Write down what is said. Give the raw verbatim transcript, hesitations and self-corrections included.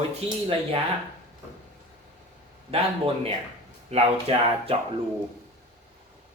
ที่ระยะ ด้านบนเนี่ยเราจะเจาะรู